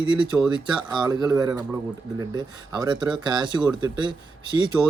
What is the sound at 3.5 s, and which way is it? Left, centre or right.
Speech, centre.